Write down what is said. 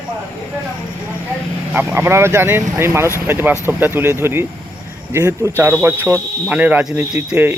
আপনারা জানেন আমি মানুষের কাছে বাস্তবটা তুলে ধরি। যেহেতু 4 বছর মানে রাজনীতিতে।